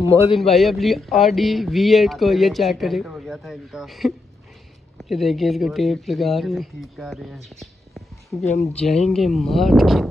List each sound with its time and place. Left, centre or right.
0.6 s speech: centre